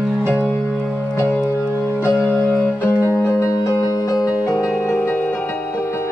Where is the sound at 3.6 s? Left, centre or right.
Left.